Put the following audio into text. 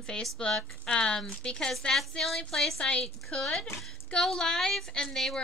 Facebook, because that's the only place I could go live, and they were